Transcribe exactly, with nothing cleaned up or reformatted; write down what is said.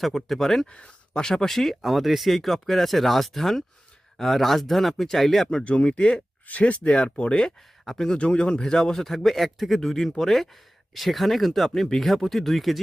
করতে পারেন। পাশাপাশি আমাদের ACI crop care আছে রাজধান। রাজধান আপনি চাইলে আপনার জমিতে সেচ দেওয়ার পরে আপনি কিন্তু জমি যখন ভেজা অবস্থায় থাকবে এক থেকে দুই দিন পরে সেখানে কিন্তু আপনি বিঘা প্রতি দুই কেজি।